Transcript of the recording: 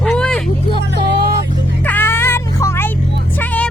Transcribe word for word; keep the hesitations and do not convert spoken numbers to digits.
อุ้ยเกือบตก การของไอ้ชะเอม.